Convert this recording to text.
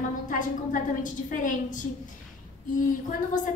Uma montagem completamente diferente. E quando você